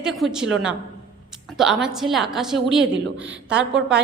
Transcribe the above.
খুঁজছিল না, তো আমার ছেলে আকাশে উড়িয়ে দিল। তারপর।